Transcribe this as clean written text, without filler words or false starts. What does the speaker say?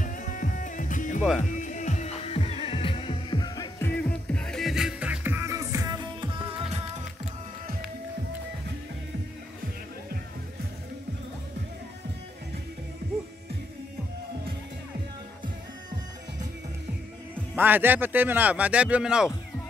Vambora. Mais 10 para terminar, mais 10 abdominal.